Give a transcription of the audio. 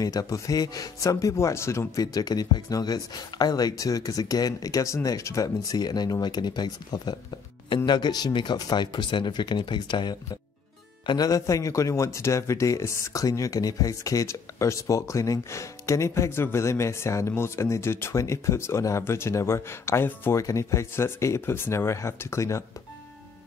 Made up of hay. Some people actually don't feed their guinea pigs nuggets. I like to because again, it gives them the extra vitamin C and I know my guinea pigs love it. And nuggets should make up 5% of your guinea pig's diet. Another thing you're going to want to do every day is clean your guinea pig's cage or spot cleaning. Guinea pigs are really messy animals and they do 20 poops on average an hour. I have 4 guinea pigs, so that's 80 poops an hour I have to clean up.